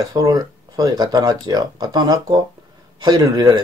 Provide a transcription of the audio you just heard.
소에 갖다 놨지요. 갖다 놨고 하기를 누리라.